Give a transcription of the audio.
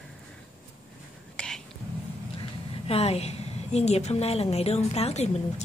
Ok. Rồi, nhân dịp hôm nay là ngày đưa ông Táo thì mình.